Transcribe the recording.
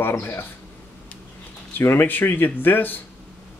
Bottom half. So you want to make sure you get this.